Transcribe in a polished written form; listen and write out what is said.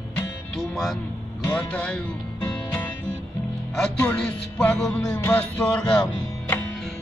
Туман глотаю, а то ли с пагубным восторгом.